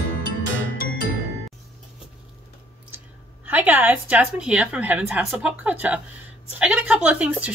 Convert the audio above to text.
Hi guys, Jasmine here from Heaven's House of Pop Culture. So I got a couple of things to